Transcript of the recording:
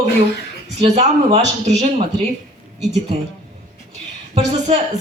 Сльозами ваших дружин, матерів і дітей. Перш за все,